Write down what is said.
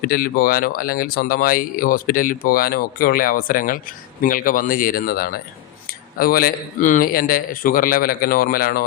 ഹോസ്പിറ്റലിൽ പോകാനോ അല്ലെങ്കിൽ സ്വന്തമായി ഹോസ്പിറ്റലിൽ പോകാനോ ഒക്കെയുള്ള അവസരങ്ങൾ നിങ്ങൾക്ക് വന്നു ചേരുന്നതാണ്. അതുപോലെ എൻ്റെ ഷുഗർ ലെവലൊക്കെ നോർമലാണോ?